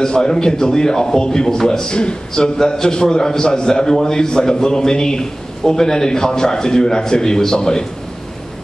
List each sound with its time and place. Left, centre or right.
0.0 s a man's voice: centre